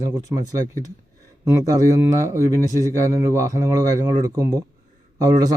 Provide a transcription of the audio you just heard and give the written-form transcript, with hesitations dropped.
ഇതിനെക്കുറിച്ച് മനസ്സിലാക്കിയിട്ട് നിങ്ങൾക്കറിയുന്ന ഒരു ഭിന്നശേഷിക്കാരന് വാഹനങ്ങളോ കാര്യങ്ങളോ എടുക്കുമ്പോൾ അവരുടെ.